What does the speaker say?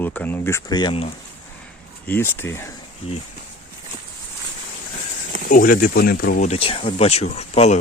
Ну, більш приємно їсти і огляди по ним проводить. От бачу, впало.